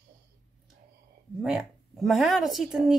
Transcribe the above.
Maar ja, mijn haar dat ziet er niet.